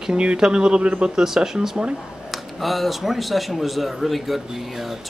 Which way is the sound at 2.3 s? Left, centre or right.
Centre.